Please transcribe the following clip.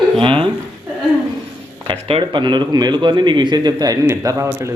కష్టపడి 12 వరకు మేలుకొని నీకు విషయం చెప్తే అయినా నిద్ర రావట్లేదు.